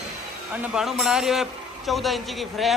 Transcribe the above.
अने भाणु बना रियो है 14 इंची की फ्रेम।